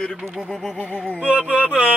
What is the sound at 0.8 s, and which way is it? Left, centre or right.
Music, left.